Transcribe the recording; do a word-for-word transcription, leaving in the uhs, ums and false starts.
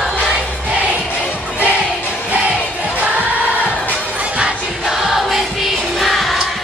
Baby, baby, baby, oh, I thought you'd always be mine.